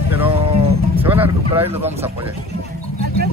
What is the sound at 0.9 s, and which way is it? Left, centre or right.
Speech, centre.